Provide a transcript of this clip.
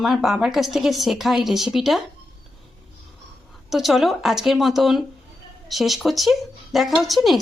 আমার বাবার কাছ থেকে শেখা এই রেসিপিটা। তো চলো আজকের মতন শেষ করছি, দেখা হচ্ছে নেক্সট।